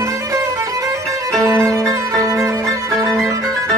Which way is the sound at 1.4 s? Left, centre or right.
Right.